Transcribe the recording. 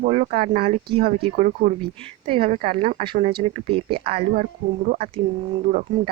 বললো কাট, নাহলে কী হবে, কী করে করবি? তো এইভাবে কাটলাম। আর সোনার জন্য একটু পেঁপে, আলু আর কুমড়ো আর দু রকম।